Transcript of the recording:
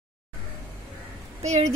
இப்போ எழுதி.